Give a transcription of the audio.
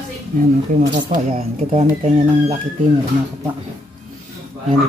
Yan, okay mga kapa. Yan, gagamit tayo ng lucky thinner mga kapa. Yan,